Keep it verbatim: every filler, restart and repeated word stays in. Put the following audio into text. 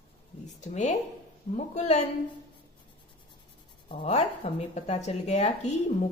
East में मुकुलन। और हमें पता चल गया कि।